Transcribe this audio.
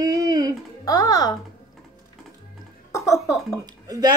Oh. That.